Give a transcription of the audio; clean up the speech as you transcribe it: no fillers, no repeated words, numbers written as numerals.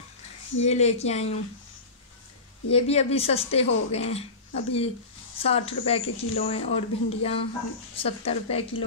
ये लेके आई हूँ, ये भी अभी सस्ते हो गए हैं, अभी 60 रुपए के किलो हैं और भिंडियाँ 70 रुपए किलो।